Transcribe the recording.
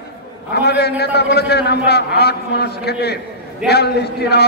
আমাদের নেতা বলেছেন আমরা 8 মাস খেটে 42টি রাত।